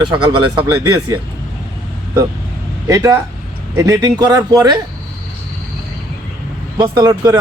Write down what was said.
সকালবেলায় সাপ্লাই দিয়েছি আর কি। তো এটা নেটিং করার পরে বস্তা লোড করে।